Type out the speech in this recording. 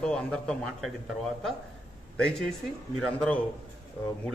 అందరితో మాట్లాడిన తర్వాత దయచేసి మీరందరూ 3